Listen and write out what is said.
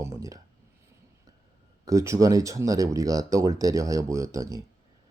머무니라. 그 주간의 첫날에 우리가 떡을 떼려 하여 모였더니.